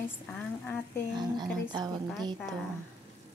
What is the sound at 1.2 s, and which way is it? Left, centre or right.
Speech, centre.